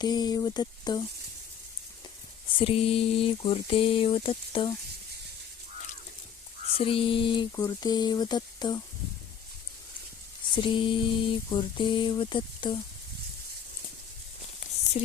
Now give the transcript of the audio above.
Gurudev Datta, Shri Gurudev Datta, Shri Gurudev Datta, Shri Gurudev Datta.